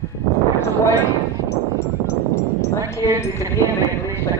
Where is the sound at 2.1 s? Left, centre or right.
Left.